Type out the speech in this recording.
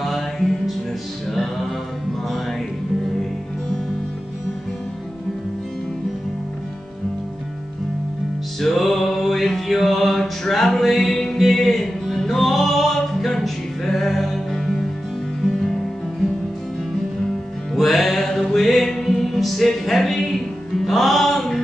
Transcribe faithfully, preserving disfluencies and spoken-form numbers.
Brightness of my day. So if you're traveling in the North Country Fair, where the winds hit heavy on